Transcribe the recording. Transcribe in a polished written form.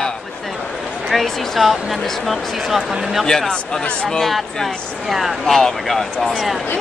With the gray sea salt and then the smoked sea salt on the milk chocolate. The smoke is, yeah. Oh my god, it's awesome. Yeah.